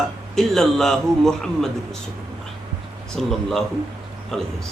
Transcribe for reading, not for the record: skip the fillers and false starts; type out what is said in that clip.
ইল্লাল্লাহু মুহাম্মাদুর রাসূলুল্লাহ সাল্লাল্লাহু আলাইহি।